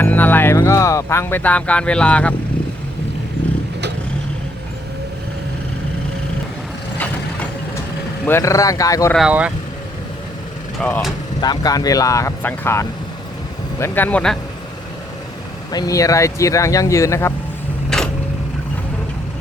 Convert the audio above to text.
อะไรมันก็พังไปตามกาลเวลาครับ เหมือนร่างกายของเรานะ ก็ตามกาลเวลาครับสังขาร เหมือนกันหมดนะ ไม่มีอะไรจีรังยั่งยืนนะครับ